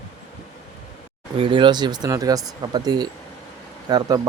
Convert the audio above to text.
వీడియోలో చూపిస్తున్నట్టుగా స్థపతి కర్రతో.